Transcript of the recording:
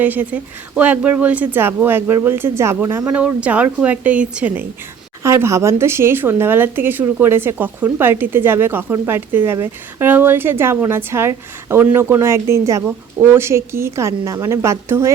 এসেছে। ও একবার বলছে যাব, একবার বলছে যাব না, মানে ওর যাওয়ার খুব একটা ইচ্ছে নেই। আর ভাবান তো সেই সন্ধ্যাবেলার থেকে শুরু করেছে, কখন পার্টিতে যাবে, কখন পার্টিতে যাবে। ওরা বলছে যাবো না ছাড়, অন্য কোনো একদিন যাব। ও সে কি কান্না, মানে বাধ্য হয়ে।